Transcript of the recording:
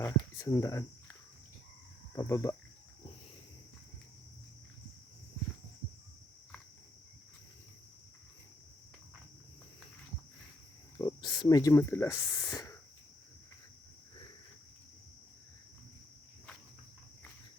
100 pababa. Oops, medyo madalas.